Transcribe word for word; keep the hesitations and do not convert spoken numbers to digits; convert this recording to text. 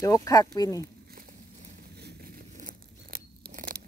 ดกคักปีนี้